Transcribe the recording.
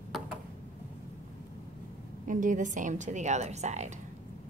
And do the same to the other side.